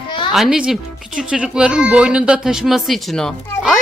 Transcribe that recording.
Anneciğim, küçük çocukların boynunda taşıması için o.